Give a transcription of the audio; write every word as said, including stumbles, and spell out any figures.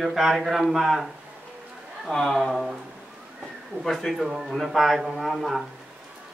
यो कार्यक्रममा उपस्थित हुन पाएकोमा।